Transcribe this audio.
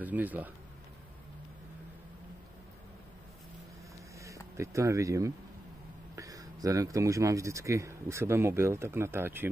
Zmizla. Teď to nevidím. Vzhledem k tomu, že mám vždycky u sebe mobil, tak natáčím.